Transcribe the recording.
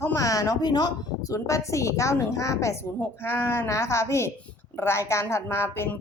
เข้ามาเนาะพี่เนาะ0849158065 นะคะพี่รายการถัดมาเป็น